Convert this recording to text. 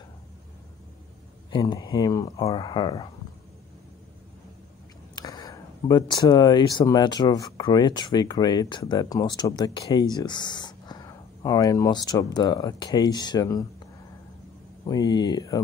in him or her. But it's a matter of great regret that most of the cases, or in most of the occasion, we